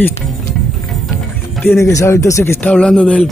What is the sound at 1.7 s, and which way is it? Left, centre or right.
Speech, left.